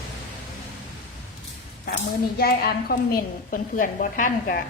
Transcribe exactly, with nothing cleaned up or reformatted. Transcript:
ค่ะมื้อนี้ยายอ่านคอมเมนต์เพื่อนๆบ่ทันก็